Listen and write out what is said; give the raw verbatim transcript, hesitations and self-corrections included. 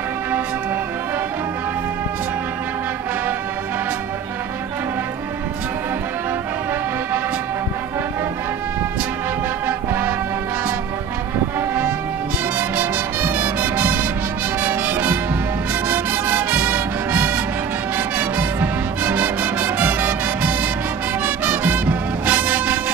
(no speech)